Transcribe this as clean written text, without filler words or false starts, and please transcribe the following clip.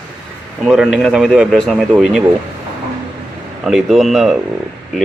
നമ്മൾ റണ്ണിങ്ങിന്റെ സമയത്ത് വൈബ്രേഷൻ സമയത്ത് ഒഴിഞ്ഞു പോകും. അതുകൊണ്ട് ഇതൊന്ന്.